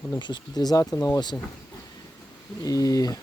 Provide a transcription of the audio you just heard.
Будемо щось підрізати на осінь. І